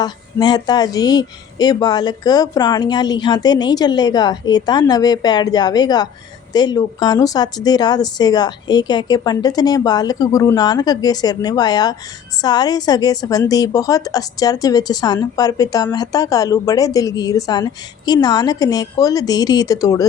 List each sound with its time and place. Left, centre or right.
0.0 s a woman's voice: centre